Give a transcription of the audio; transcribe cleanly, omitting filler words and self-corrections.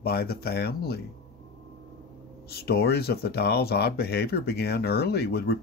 by the family. Stories of the doll's odd behavior began early, with